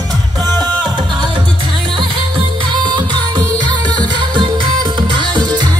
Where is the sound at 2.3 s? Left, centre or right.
Right.